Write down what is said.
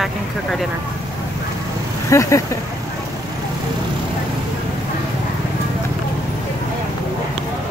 Back and cook our dinner.